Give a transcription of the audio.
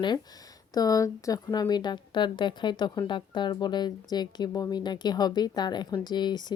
তো যখন আমি ডাক্তার দেখাই তখন ডাক্তার বলে যে কি বমি নাকি হবেই, তার এখন যে।